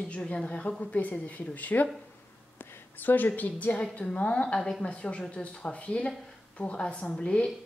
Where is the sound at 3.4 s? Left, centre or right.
Left.